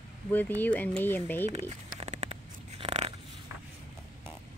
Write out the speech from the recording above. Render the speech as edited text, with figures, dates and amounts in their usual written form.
With you and me and baby.